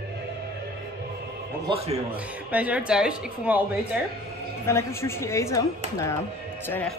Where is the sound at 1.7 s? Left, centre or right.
Centre.